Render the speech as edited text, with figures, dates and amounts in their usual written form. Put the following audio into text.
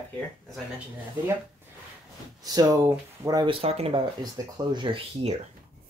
Here, as I mentioned in that video. So what I was talking about is the closure here.